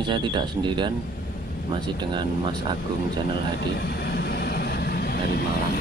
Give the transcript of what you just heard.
Saya tidak sendirian, masih dengan Mas Agung Channel HD. Hari malam.